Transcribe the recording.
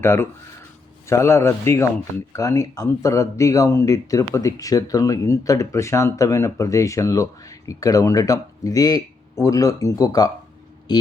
ఉంటారు. చాలా రద్దీగా ఉంటుంది. కానీ అంత రద్దీగా ఉండే తిరుపతి క్షేత్రంలో ఇంతటి ప్రశాంతమైన ప్రదేశంలో ఇక్కడ ఉండటం, ఇదే ఊర్లో ఇంకొక.